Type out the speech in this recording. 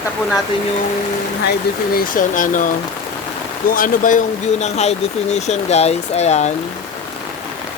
Kita po natin yung high definition, ano, kung ano ba yung view ng high definition, guys. Ayan.